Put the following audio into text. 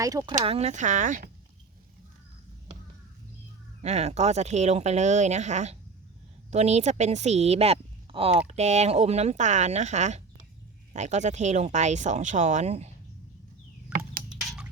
ทุกครั้งนะคะ ก็จะเทลงไปเลยนะคะ ตัวนี้จะเป็นสีแบบออกแดงอมน้ำตาลนะคะ แต่ก็จะเทลงไป2ช้อน